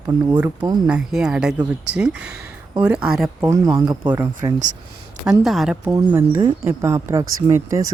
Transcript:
1 பவுன் நகையை அடகு வச்சு ஒரு அரை பவுன் வாங்க போகிறோம் ஃப்ரெண்ட்ஸ். அந்த அரை பவுன் வந்து இப்போ அப்ராக்சிமேட்டு.